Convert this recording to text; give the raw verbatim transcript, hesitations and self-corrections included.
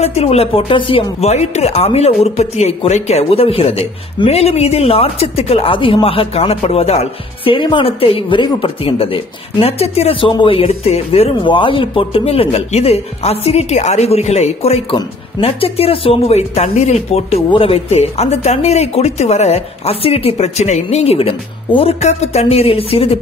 உள்ள பொட்டாசியம் வயிற்று அமில உற்பத்தியை குறைக்க உதவுகிறது. மேலும் இதில் நார்ச்சத்துக்கள் அதிகமாக காணப்படுவதால் செரிமானத்தை விரைவுபடுத்துகின்றது. நட்சத்திர சோம்புவை எடுத்து வெறும் வாயில் போட்டு மெல்லுங்கள். இது அசிடிட்டி அறிகுறிகளை குறைக்கும். நட்சத்திர சோம்புவை தண்ணீரில் போட்டு ஊற வைத்து அந்த தண்ணீரை குடித்து வர அசிடிட்டி பிரச்சினை நீங்கிவிடும். ஒரு கப் தண்ணீரில் சிறிது